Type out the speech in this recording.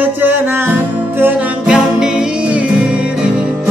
Sejenak tenangkan diri.